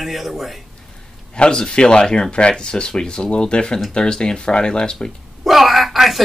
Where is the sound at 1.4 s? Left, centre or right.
Centre.